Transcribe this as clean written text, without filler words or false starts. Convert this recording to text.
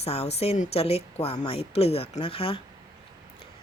สาวเส้นจะเล็กกว่าไหมเปลือกนะคะ